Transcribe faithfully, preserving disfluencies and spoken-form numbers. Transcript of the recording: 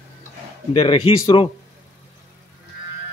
de registro.